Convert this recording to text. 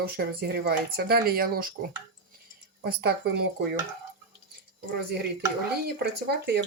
Довше розігрівається. Далі я ложку ось так вимокую в розігрітій олії. Працювати я